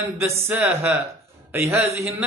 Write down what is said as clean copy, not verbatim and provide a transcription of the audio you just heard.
دساها، أي هذه.